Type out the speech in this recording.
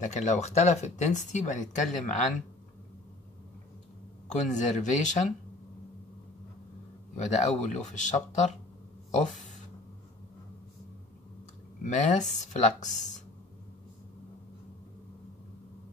لكن لو اختلف ال density يبقى نتكلم عن conservation. يبقى ده أول law في ال chapter of mass flux.